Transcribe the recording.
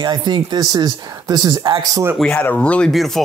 I think this is excellent. We had a really beautiful